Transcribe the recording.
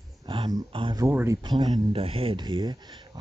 I've already planned ahead here.